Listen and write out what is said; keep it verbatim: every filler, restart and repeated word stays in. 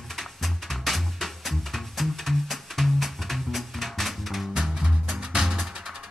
(no speech)